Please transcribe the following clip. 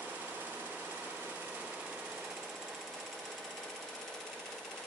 (no speech)